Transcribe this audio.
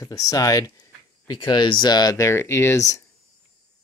To the side, because there is